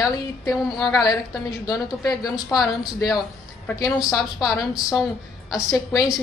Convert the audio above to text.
E tem uma galera que tá me ajudando, eu tô pegando os parâmetros dela. Pra quem não sabe, os parâmetros são a sequência.